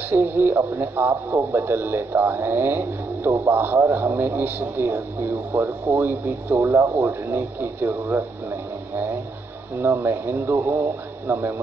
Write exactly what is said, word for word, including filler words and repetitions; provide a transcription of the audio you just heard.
से ही अपने आप को बदल लेता है तो बाहर हमें इस देह के ऊपर कोई भी चोला ओढ़ने की जरूरत नहीं है। न मैं हिंदू हूँ, न मैं।